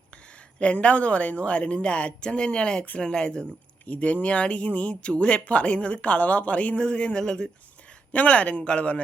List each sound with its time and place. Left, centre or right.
0.3 s speech: left
8.1 s speech: left